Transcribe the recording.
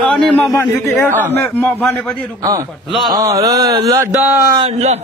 अनि म भन्छु कि एउटा म भनेपछि रुक्नु पर्छ। ल ल डन ल।